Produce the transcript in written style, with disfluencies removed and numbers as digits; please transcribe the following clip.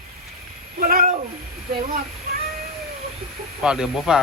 พอแล้ว ใจว่า ฟ้าเหลื่อมบ่ฟ้า